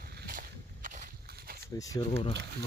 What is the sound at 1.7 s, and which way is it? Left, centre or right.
Speech, left.